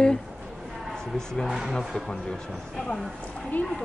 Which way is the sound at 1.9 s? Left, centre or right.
Centre.